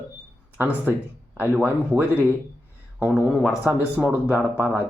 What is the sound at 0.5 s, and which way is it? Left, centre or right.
Speech, right.